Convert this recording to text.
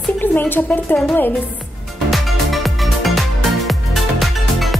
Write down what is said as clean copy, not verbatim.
Simplesmente apertando eles.